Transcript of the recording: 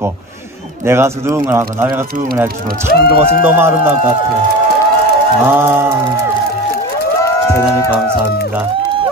내 가수도 응원하고 남의 가수 응원해주고 참 그 모습 너무 아름다운 것 같아요. 아, 대단히 감사합니다.